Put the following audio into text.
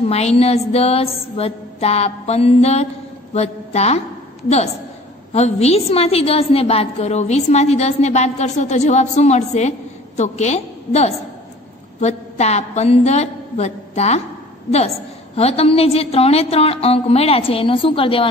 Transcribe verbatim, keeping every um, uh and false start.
Minus દસ વત્તા પંદર વત્તા દસ. હવે વીસમાંથી દસને બાદ કરો. વીસમાંથી દસને બાદ કરશો તો જવાબ શું મળશે? તો કે દસ વત્તા પંદર વત્તા દસ. હવે તમને જે ત્રણે ત્રણ અંક મળ્યા છે એનો શું કરી દેવાનો?